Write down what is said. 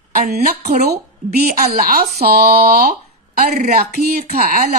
النقر بالعصا الرقيقة على.